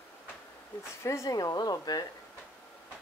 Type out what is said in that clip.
It's fizzing a little bit.